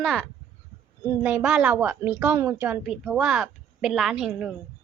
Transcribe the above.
น่ะ ในบ้านเราอ่ะมีกล้องวงจรปิดเพราะว่าเป็นร้านแห่งหนึ่ง